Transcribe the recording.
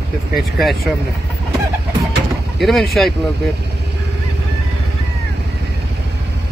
See if we can't scratch something to get them in shape a little bit.